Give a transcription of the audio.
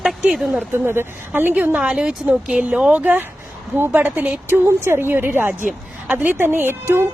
Protect ചെയ്ത് നിർത്തുന്നത്. അല്ലെങ്കിൽ ഒന്ന് ആലോചിച്ച് നോക്കിയേ, ലോക ഭൂപടത്തിൽ ഏറ്റവും ചെറിയൊരു രാജ്യം, അതിൽ തന്നെ ഏറ്റവും